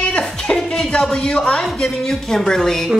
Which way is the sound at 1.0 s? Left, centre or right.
Centre.